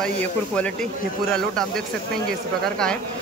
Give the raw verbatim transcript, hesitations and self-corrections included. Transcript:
ये एक और क्वालिटी, ये पूरा लोट आप देख सकते हैं, ये इस प्रकार का है।